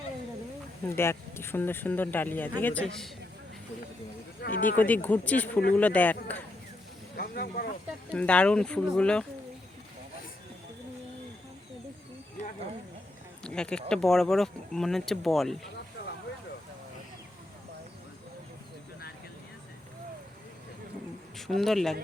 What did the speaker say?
দেখ কি সুন্দর সুন্দর ডালিয়া, দেখেছিস? এদিক ওদিক ঘুরছিস, ফুলগুলো দেখ, দারুণ ফুলগুলো, এক একটা বড় বড় মনে হচ্ছে বল। সুন্দর লাগছে।